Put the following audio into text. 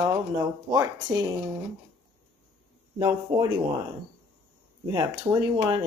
No 14, no 41. You have 21.